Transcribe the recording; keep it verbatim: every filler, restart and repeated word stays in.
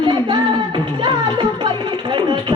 Shalu Paithan.